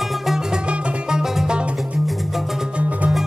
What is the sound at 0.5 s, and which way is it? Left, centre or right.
Music, right.